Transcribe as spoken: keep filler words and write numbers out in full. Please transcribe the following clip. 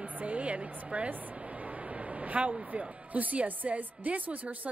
Say and express how we feel. Lucia says this was her son.